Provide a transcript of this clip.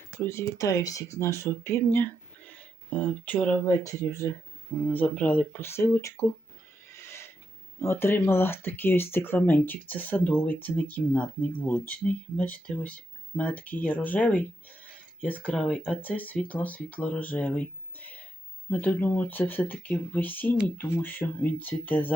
Друзі, вітаю всіх з нашого півдня. Вчора ввечері вже забрали посилочку. Отримала такий ось цикламенчик. Це садовий, це не кімнатний, вуличний. Бачите, ось у мене такий є рожевий, яскравий, а це світло-світло-рожевий. Ну, я думаю, це все-таки весінній, тому що він цвіте.